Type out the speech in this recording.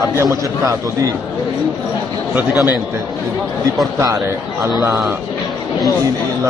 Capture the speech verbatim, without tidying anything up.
Abbiamo cercato di praticamente di portare alla in, in,